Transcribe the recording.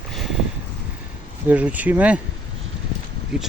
Wyrzucimy i